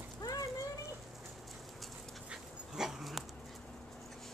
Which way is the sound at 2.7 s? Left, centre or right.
Centre.